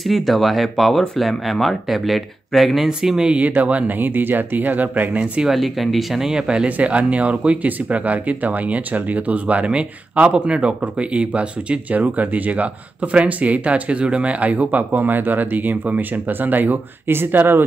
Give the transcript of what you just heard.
तीसरी दवा है power flame MR tablet. Pregnancy में ये दवा नहीं दी जाती है। अगर प्रेगनेंसी वाली कंडीशन है या पहले से अन्य और कोई किसी प्रकार की दवाइयाँ चल रही हो तो उस बारे में आप अपने डॉक्टर को एक बार सूचित जरूर कर दीजिएगा। तो फ्रेंड्स, यही था आज के वीडियो में। I hope आपको हमारे द्वारा दी गई इन्फॉर्मेशन पसंद आई हो। इसी तरह।